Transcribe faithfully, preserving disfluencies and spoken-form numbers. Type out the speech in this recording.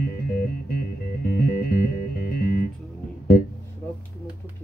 普通にスラップの時。